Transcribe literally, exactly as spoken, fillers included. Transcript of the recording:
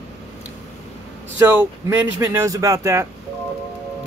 So management knows about that.